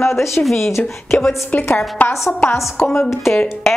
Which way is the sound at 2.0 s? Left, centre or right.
Left.